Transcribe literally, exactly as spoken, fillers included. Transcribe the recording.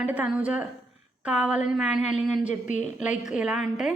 అంటే తనూజ కావాలని man handling అని చెప్పి, లైక్ ఎలా అంటే.